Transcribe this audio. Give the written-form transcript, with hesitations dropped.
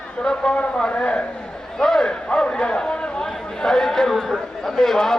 சிறப்பான மாடு. ஏய், மாடு பிடிக்காத. சைக்கிள் விட்டு. தம்பி வா.